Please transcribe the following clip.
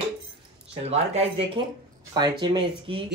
Salwar guys देखें, पायचे में इसकी।